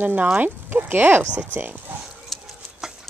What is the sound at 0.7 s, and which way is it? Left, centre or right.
Speech, right.